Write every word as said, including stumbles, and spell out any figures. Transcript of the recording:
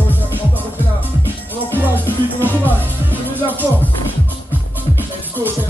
On encourage, public, on encourage. Donnez de la force. Let's go.